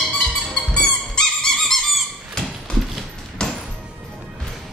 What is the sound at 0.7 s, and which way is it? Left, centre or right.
Squeak, centre.